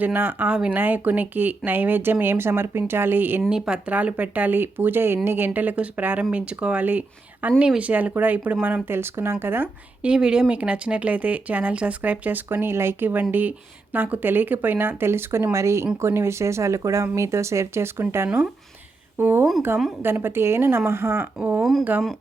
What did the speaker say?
ఆ వినాయకునికి నైవేద్యం ఏం సమర్పించాలి, ఎన్ని పత్రాలు పెట్టాలి, పూజ ఎన్ని గంటలకు ప్రారంభించుకోవాలి, అన్ని విషయాలు కూడా ఇప్పుడు మనం తెలుసుకున్నాం కదా. ఈ వీడియో మీకు నచ్చినట్లయితే ఛానల్ సబ్స్క్రైబ్ చేసుకొని లైక్ ఇవ్వండి. నాకు తెలియకపోయినా తెలుసుకొని మరి ఇంకొన్ని విశేషాలు కూడా మీతో షేర్ చేసుకుంటాను. ఓం గం గణపతి అయిన నమః. ఓం గం.